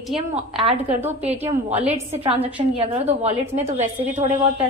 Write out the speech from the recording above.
Add कर दो, Paytm wallet से ट्रांजैक्शन किया करो, तो वॉलेट में तो वैसे भी थोड़े बहुत पैसे।